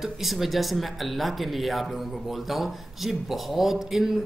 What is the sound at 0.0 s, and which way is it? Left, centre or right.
Speech, centre.